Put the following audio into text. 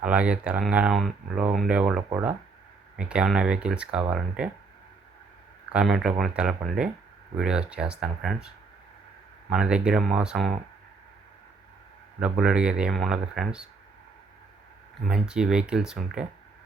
అలాగే తెలంగాణలో ఉండేవాళ్ళు కూడా మీకు ఏమైనా వెహికల్స్ కావాలంటే కామెంట్ రూపంలో తెలపండి, వీడియోస్ చేస్తాను ఫ్రెండ్స్. మన దగ్గర మోసం, డబ్బులు అడిగేది ఏమి ఉండదు ఫ్రెండ్స్. మంచి వెహికల్స్ ఉంటే.